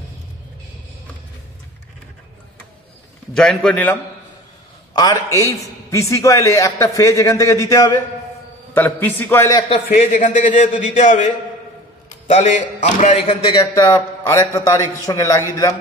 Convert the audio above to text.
Join করে নিলাম। আর এই পিসি কয়েলে একটা ফেজ এখান থেকে দিতে হবে। তাহলে পিসি কয়েলে একটা ফেজ এখান থেকে যেহেতু দিতে হবে, তাহলে আমরা এখান থেকে আর একটা তার এর সঙ্গে লাগিয়ে দিলাম।